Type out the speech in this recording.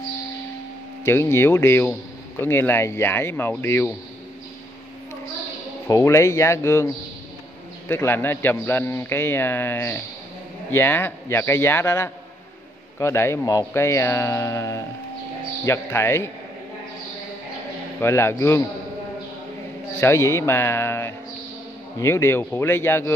Chữ nhiễu điều có nghĩa là giải màu điều, phủ lấy giá gương, tức là nó trùm lên cái giá, và cái giá đó đó có để một cái vật thể gọi là gương. Sở dĩ mà nhiễu điều phủ lấy giá gương.